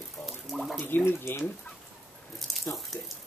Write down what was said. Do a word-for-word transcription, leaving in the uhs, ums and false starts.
Did you meet Jamie? It smells good.